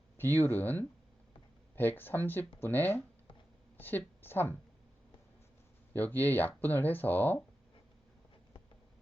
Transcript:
비율은 130분의 13. 여기에 약분을 해서.